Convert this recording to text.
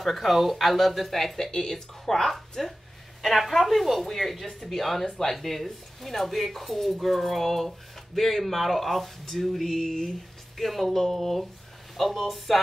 Coat. I love the fact that it is cropped, and I probably would wear it, just to be honest, like this. You know, very cool girl, very model off duty. Just give them a little